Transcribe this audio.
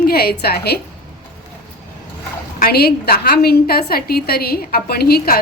घ्यायचं आहे आणि एक 10 मिनिटासाठी तरी आपण ही.